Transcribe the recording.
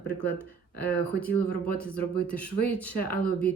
Наприклад, хотіли в роботі зробити швидше, але обійти.